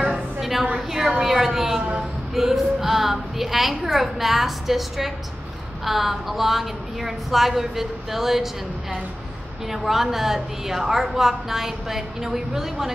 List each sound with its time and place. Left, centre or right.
0.1 s a sound: centre
0.7 s a woman's voice: centre
9.7 s a woman's voice: centre